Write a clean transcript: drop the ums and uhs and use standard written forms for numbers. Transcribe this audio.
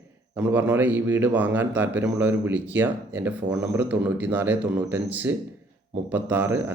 നമ്മൾ പറഞ്ഞ പോലെ ഈ വീട് വാങ്ങാൻ താല്പര്യമുള്ളവർ വിളിക്കുക. എന്റെ ഫോൺ നമ്പർ 949536.